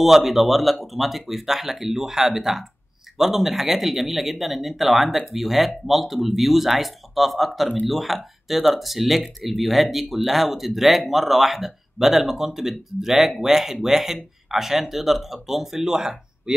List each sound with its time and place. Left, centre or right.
0.0 s speech: centre